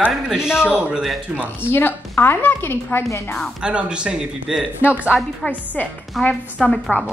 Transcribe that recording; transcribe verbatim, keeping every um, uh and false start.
Not even gonna You know, show really at two months. You know, I'm not getting pregnant now. I know, I'm just saying if you did. No, because I'd be probably sick. I have stomach problems.